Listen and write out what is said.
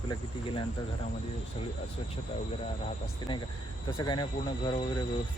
तुला किती गेल्यानंतर घरामध्ये सगळी अस्वच्छता वगैरे राहत असते नाही का, तसं काही नाही, पूर्ण घर वगैरे व्यवस्थित.